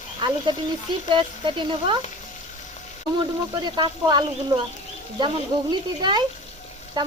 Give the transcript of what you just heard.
আলু কেটে নিচ্ছি, পেস্ট কেটে নেব। ডুমো ডুমো করে কাটবো আলুগুলো, যেমন ঘুগনিতে দেয়।